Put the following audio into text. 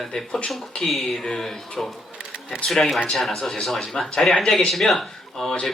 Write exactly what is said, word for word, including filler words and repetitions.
포춘 쿠키를 좀 수량이 많지 않아서 죄송하지만 자리에 앉아 계시면 어, 저희.